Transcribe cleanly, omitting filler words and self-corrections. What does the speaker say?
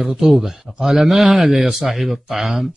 رطوبة. فقال: ما هذا يا صاحب الطعام؟